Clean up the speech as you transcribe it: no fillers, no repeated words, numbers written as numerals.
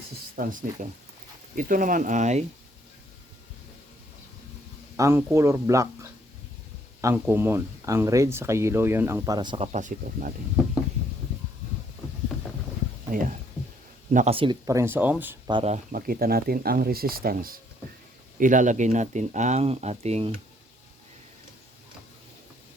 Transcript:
Resistance nito. Ito naman ay ang color black ang common. Ang red saka yellow, yon ang para sa capacitor natin. Ayan. Nakaselect pa rin sa ohms para makita natin ang resistance. Ilalagay natin ang ating